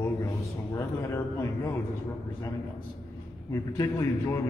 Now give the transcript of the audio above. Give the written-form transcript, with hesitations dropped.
Logo, so wherever that airplane goes, it's representing us. We particularly enjoy